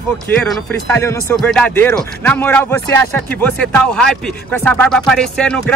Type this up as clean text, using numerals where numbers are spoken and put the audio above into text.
Foqueiro, no freestyle eu não sou verdadeiro. Na moral, você acha que você tá o hype? Com essa barba parecendo.